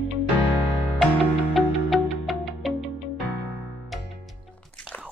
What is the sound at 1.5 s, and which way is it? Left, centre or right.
Music, centre.